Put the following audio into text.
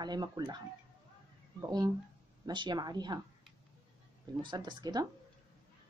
العلامة كلها. بقوم ماشية عليها بالمسدس كده.